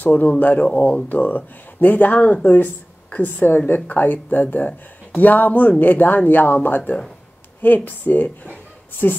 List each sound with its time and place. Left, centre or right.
0.0 s speech: left